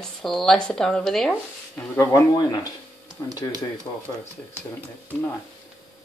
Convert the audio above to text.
Slice it down over there. And we've got one more in it. 1, 2, 3, 4, 5, 6, 7, 8, 9.